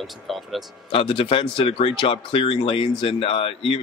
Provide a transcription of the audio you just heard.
Some confidence. The defense did a great job clearing lanes, and even